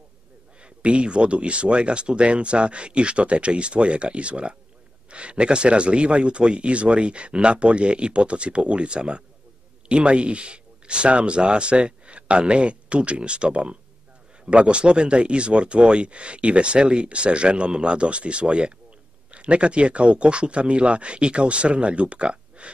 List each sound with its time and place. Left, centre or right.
0.6 s speech: right